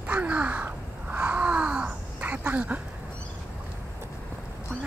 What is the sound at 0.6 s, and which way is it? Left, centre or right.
Crow, right.